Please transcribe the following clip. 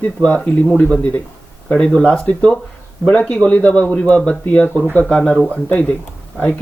ಅಸ್ತಿತ್ವ ಇಲ್ಲಿ ಮೂಡಿ ಬಂದಿದೆ. ಕಡೆದು ಲಾಸ್ಟ್ ಇತ್ತು, ಬೆಳಕಿಗೊಲಿದವ ಉರಿವ ಬತ್ತಿಯ ಕೊರುಕ ಕಾನರು ಅಂತ ಇದೆ. ಆಯ್ಕೆ.